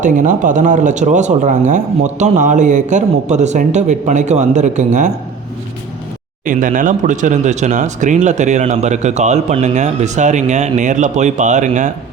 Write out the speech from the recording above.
பார்த்தீங்கன்னா 16 லட்ச ரூபா சொல்கிறாங்க. மொத்தம் 4 ஏக்கர் 30 சென்ட் விற்பனைக்கு வந்திருக்குங்க. இந்த நிலம் பிடிச்சிருந்துச்சுன்னா ஸ்க்ரீனில் தெரிகிற நம்பருக்கு கால் பண்ணுங்கள், விசாரிங்க, நேரில் போய் பாருங்கள்.